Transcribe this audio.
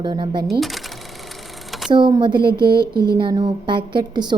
ನೋಡೋಣ ಬನ್ನಿ. ಸೊ ಮೊದಲಿಗೆ ಇಲ್ಲಿ ನಾನು ಪ್ಯಾಕೆಟ್.